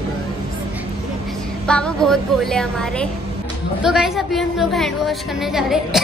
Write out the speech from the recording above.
पापा बहुत बोले हमारे। तो गाइस अभी हम लोग हैंड वॉश करने जा रहे हैं।